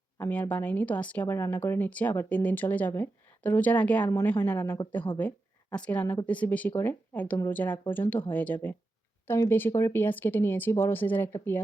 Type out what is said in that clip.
আমি আর বানাইনি। তো আজকে আবার রান্না করে নিচ্ছি, আবার 3 দিন চলে যাবে। তো রোজার আগে আর মনে হয় না রান্না করতে হবে। আজকে রান্না করতেছি বেশি করে, একদম রোজার আগ পর্যন্ত হয়ে যাবে। তো আমি বেশি করে পেঁয়াজ কেটে নিয়েছি, বড় সাইজের একটা পেঁয়াজ।